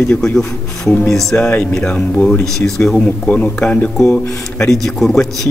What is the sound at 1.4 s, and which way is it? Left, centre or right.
Speech, left.